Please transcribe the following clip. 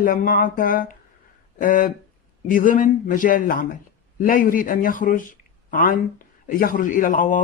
معك بضمن مجال العمل، لا يريد أن يخرج إلى العواطف.